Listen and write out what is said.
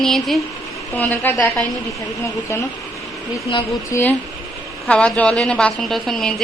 নিয়েছি, তোমাদেরকে আর দেখাইনি। বিছানা বিছানা গুছানো, বিছানা গুছিয়ে খাবার জল এনে বাসন টাসন মেজে।